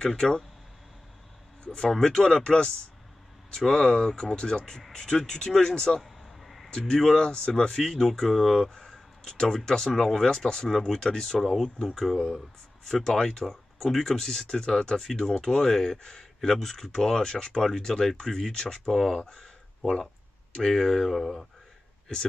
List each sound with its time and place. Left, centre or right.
0.0 s speech: centre
1.9 s speech: centre
6.0 s a sound: centre
6.7 s speech: centre
8.6 s speech: centre
20.5 s speech: centre